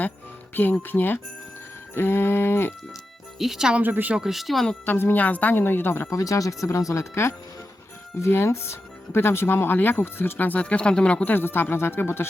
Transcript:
Pięknie. I chciałam, żeby się określiła, no tam zmieniała zdanie, no i dobra, powiedziała, że chce bransoletkę, więc pytam się: mamo, ale jaką chcesz bransoletkę? W tamtym roku też dostała bransoletkę, bo też